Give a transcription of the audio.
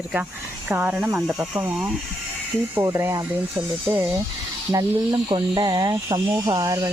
இருக்கா? காரணம், அந்த பக்கம் டீ போடுறேன் அப்படின்னு சொல்லிட்டு நல்லுள்ளம் கொண்ட சமூக ஆர்வலர்.